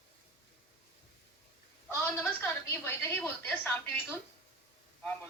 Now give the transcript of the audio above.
नमस्कार, मी वैदेही बोलते साम टीव्हीतून. हा, बोला.